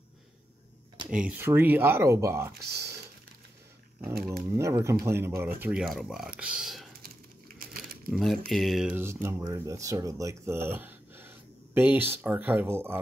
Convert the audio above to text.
A 3 auto box. I will never complain about a 3 auto box. And that is numbered, that's sort of like the base archival.